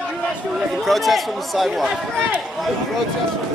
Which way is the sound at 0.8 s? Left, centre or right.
Centre.